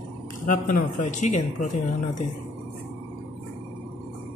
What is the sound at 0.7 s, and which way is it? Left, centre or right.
Speech, left.